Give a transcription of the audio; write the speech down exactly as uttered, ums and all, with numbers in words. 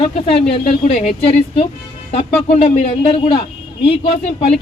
మరొకసారి మీ అందరు కూడా హెచ్చరిస్తూ, తప్పకుండా మీరందరూ కూడా మీకోసం పలికి.